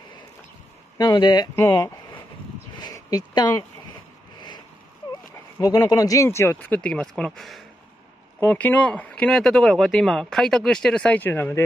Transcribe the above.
なので、もう、一旦、僕のこの陣地を作ってきます。この昨日やったところはこうやって今開拓してる最中なので、